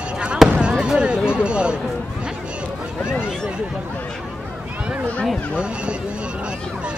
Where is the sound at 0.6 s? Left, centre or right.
Centre.